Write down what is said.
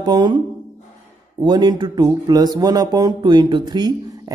Upon 1 into 2 plus 1 upon 2 into 3.